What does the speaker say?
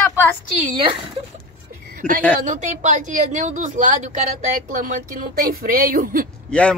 A pastilha. Aí, ó, não tem pastilha nenhum dos lados. O cara tá reclamando que não tem freio. E aí,